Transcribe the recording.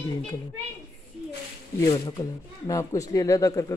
Green colour, ये वाला colour मैं आपको इसलिए अलहदा कर कर।